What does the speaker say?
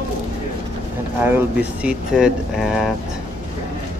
And I will be seated at